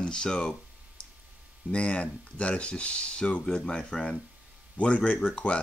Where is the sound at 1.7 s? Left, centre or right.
Left.